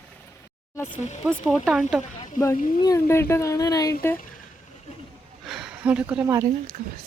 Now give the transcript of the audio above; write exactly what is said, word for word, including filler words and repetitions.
നല്ല സൂപ്പർ സ്പോട്ടാണ് കേട്ടോ. ഭംഗിയുണ്ട് കേട്ടോ കാണാനായിട്ട്. അവിടെ കുറേ മരങ്ങളൊക്കെ.